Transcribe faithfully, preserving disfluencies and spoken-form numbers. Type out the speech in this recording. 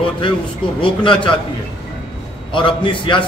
है उसको रोकना चाहती है और अपनी सियासी।